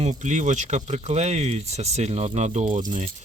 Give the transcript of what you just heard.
Плівочка приклеюється сильно одна до одної.